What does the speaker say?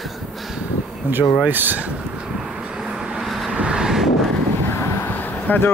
And Joe Rice. And they're